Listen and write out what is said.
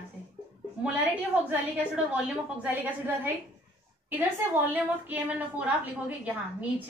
Molarity of oxalic acid और volume of oxalic acid इधर है, इधर से volume of KMnO4 आप लिखोगे यहाँ नीचे।